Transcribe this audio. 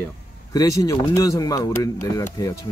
그 대신 운전석만 오르내리락 돼요.